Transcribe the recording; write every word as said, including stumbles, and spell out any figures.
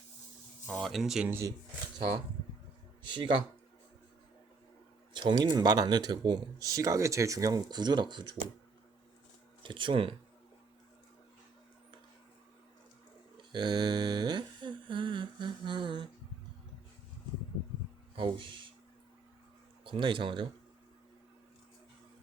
아, 엔지 엔지. 자, 시각. 정의는 말 안 해도 되고 시각에 제일 중요한 건 구조다, 구조. 대충 에... 아우 씨, 겁나 이상하죠?